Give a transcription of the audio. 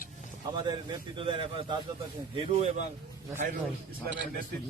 আমাদের নেতৃত্ব দেন এখন তার হিরু এবং খায়রুল ইসলামের নেতৃত্ব।